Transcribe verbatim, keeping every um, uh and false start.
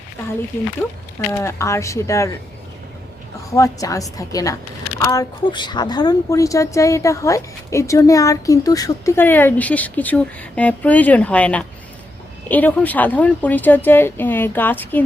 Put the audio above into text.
তাহলে কিন্তু আর সেটার হওয়ার চান্স থাকে না। আর খুব সাধারণ পরিচর্যায় এটা হয়, এর জন্যে আর কিন্তু সত্যিকারের আর বিশেষ কিছু প্রয়োজন হয় না। এরকম সাধারণ পরিচর্যায় গাছ কিন্তু।